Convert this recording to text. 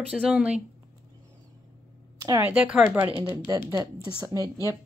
Purposes only. All right, that card brought it into that just made, yep.